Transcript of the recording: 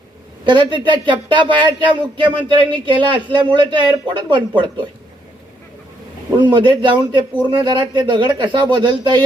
कदाचित त्या चपटा पायाच्या मुख्यमंत्र्यांनी केला असल्यामुळे त्या एअरपोर्टच बंद पडतोय. म्हणून मध्येच जाऊन ते पूर्ण दरात ते दगड कसा बदलता येईल.